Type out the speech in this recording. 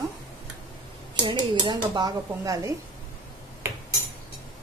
చూడండి, ఈ విధంగా బాగా పొంగాలి.